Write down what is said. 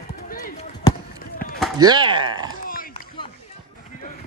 Yeah!